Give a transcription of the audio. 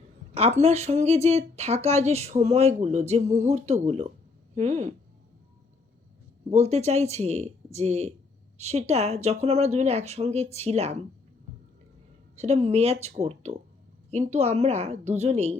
আপনার সঙ্গে যে থাকা যে সময়গুলো, যে মুহূর্তগুলো, বলতে চাইছে যে সেটা যখন আমরা দুজনে একসঙ্গে ছিলাম সেটা ম্যাচ করতো, কিন্তু আমরা দুজনেই।